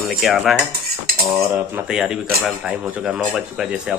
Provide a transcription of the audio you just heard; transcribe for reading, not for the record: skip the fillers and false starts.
लेके आना है और अपना तैयारी भी करना है। टाइम हो चुका है, 9 बज चुका है जैसे आप।